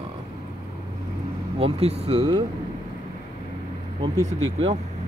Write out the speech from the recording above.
원피스도 있고요.